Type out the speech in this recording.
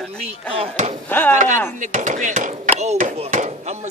Me, I got these niggas bent over. I'ma